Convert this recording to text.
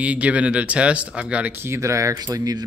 Me giving it a test, I've got a key that I actually needed to